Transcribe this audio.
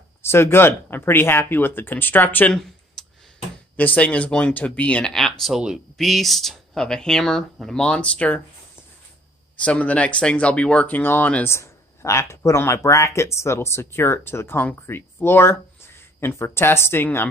So good. I'm pretty happy with the construction. This thing is going to be an absolute beast of a hammer and a monster. Some of the next things I'll be working on is I have to put on my brackets that'll secure it to the concrete floor. And for testing, I'm